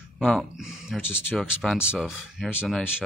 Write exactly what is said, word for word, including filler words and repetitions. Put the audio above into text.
Well, they're just too expensive. Here's a nice